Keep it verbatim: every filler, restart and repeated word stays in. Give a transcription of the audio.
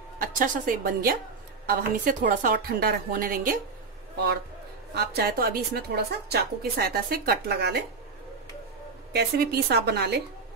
अच्छा सा सेब बन गया। अब हम इसे थोड़ा सा और ठंडा होने देंगे और आप चाहे तो अभी इसमें थोड़ा सा चाकू की सहायता से कट लगा लें, कैसे भी पीस आप बना लें।